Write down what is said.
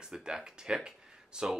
The deck tick. So